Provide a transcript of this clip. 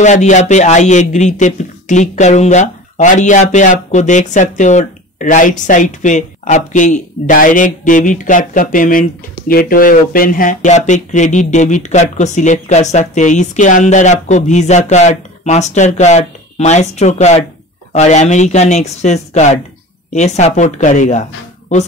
बाद यहाँ पे I agree पे क्लिक करूंगा और यहाँ पे आपको देख सकते हो राइट साइड पे आपके direct debit card का payment gateway open है। यहाँ पे credit debit card को सिलेक्ट कर सकते हैं। इसके अंदर आपको Visa card, Master card, Maestro card और American express card ये सपोर्ट करेगा।